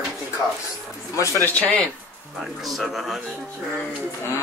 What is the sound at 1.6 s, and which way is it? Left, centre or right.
Speech, centre.